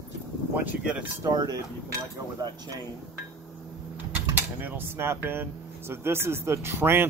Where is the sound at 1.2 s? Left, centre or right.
Right.